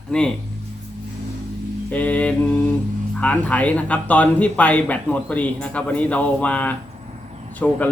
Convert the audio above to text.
นี่ เป็น ผานไถนะครับ ตอนที่ไปแบตหมดพอดีนะครับ วันนี้เรามา โชว์กัน